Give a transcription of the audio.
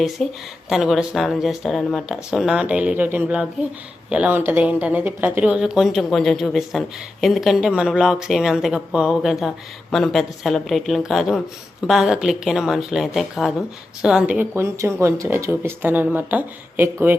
వేసి తను కూడా స్నానం చేస్తాడనమాట. సో నా daily routine blog ఎలా ఉంటుంది ఏంటనేది ప్రతిరోజు కొంచెం కొంచెం చూపిస్తాను. ఎందుకంటే మన వ్లాగ్స్ ఏమి అంతగా పోవు కదా, మనం పెద్ద సెలబ్రిటీలు కాదు, బాగా క్లిక్ అయిన మనుషులు అయితే కాదు. సో అందుకే కొంచెం కొంచెమే చూపిస్తాను అనమాట, ఎక్కువ.